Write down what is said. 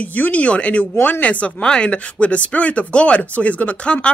union, any oneness of mind with the Spirit of God. So he's going to come